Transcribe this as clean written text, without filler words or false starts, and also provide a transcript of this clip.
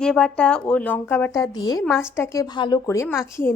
বাটা ও লঙ্কা বাটা দিয়ে মাছটাকে ভালো করে মাখিয়ে।